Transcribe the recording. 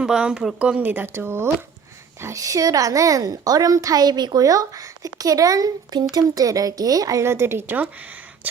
한번 볼 겁니다. 쭉. 자, 슈라는 얼음 타입이고요. 스킬은 빈틈 찌르기 알려드리죠.